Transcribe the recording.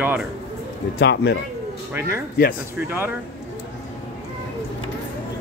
Daughter. The top middle. Right here? Yes. That's for your daughter?